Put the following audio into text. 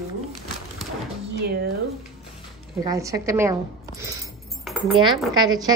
You. You gotta check the mail. Yeah, you gotta check.